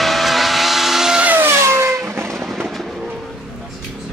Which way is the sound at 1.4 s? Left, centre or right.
Right.